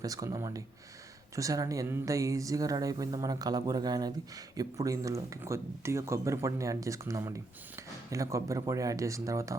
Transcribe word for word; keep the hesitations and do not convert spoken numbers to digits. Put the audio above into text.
వేసుకుందామండి. చూసారండి ఎంత ఈజీగా రెడీ అయిపోయిందో మన కలకూరగాయ అనేది. ఇప్పుడు ఇందులోకి కొద్దిగా కొబ్బరి పొడిని యాడ్ చేసుకుందామండి. ఇలా కొబ్బరి పొడి యాడ్ చేసిన తర్వాత.